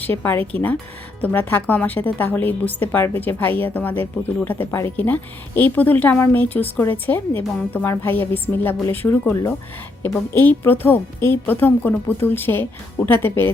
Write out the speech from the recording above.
সে পারে কিনা। তোমরা থাকো আমার সাথে, তাহলেই বুঝতে পারবে যে ভাইয়া তোমাদের পুতুল উঠাতে পারে কিনা। এই পুতুলটা আমার মেয়ে চুজ করেছে এবং তোমার ভাইয়া বিসমিল্লাহ বলে শুরু করলো এবং এই প্রথম কোনো পুতুল সে উঠাতে পেরেছে।